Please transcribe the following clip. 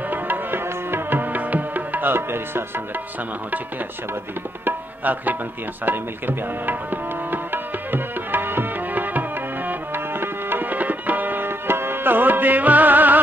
आओ प्यारी साध संगत, समां हो चुके है, शब्द दी आखिरी पंक्तियां सारे मिलके प्यार नाल पढ़िए। तो देवा।